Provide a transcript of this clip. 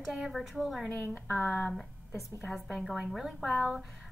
Day of virtual learning. This week has been going really well.